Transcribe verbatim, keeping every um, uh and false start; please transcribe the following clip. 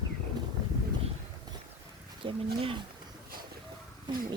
จะมันงาม งาม.